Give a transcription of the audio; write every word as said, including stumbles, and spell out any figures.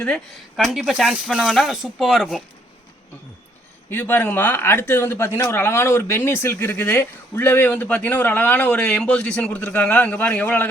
இது கண்டிப்பாக சான்ஸ் பண்ண வேண்டாம், சூப்பராக இருக்கும். இது பாருங்கம்மா. அடுத்தது வந்து பார்த்தீங்கன்னா ஒரு அழகான ஒரு பென்னி சில்க் இருக்குது. உள்ளவே வந்து பார்த்தீங்கன்னா ஒரு அழகான ஒரு எம்போஸ் டிசைன் கொடுத்துருக்காங்க. அங்கே பாருங்க, எவ்வளோ அழகா.